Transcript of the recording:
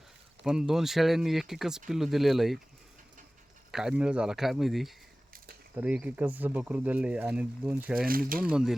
पण दोन शेळ्यांनी एक एकच पिल्लू दिलेलं आहे. काय मेळ झाला काय माहिती. तर एक एकच बकरू दिले आणि दोन शेळ्यांनी दोन दोन दिले.